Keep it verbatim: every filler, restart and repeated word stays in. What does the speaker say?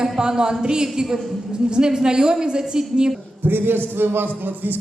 Пану Андрію, який ви з ним знайомі за ці дні. Приветствуем вас на латвийском.